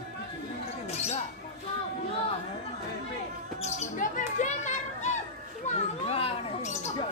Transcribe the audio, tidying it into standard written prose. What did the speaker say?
DPD.